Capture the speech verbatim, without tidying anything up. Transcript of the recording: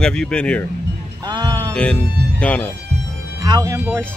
Have you been here Um, in Ghana? I'll invoice.